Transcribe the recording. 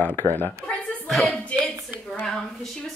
Corinna. Princess Leia did sleep around because she was